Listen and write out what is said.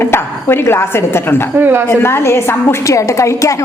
കേട്ടോ. ഒരു ഗ്ലാസ് എടുത്തിട്ടുണ്ട്. ഒരു ഗ്ലാസ്. എന്നാലേ സമ്പുഷ്ടിയായിട്ട് കഴിക്കാൻ.